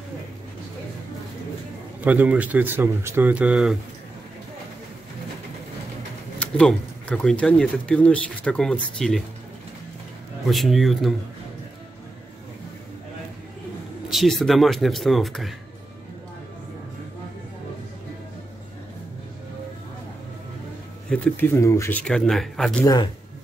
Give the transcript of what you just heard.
Подумаю, что это самое, что это дом какой-нибудь. А нет, это пивнушечка в таком вот стиле. Очень уютном. Чисто домашняя обстановка. Это пивнушечка одна. Одна.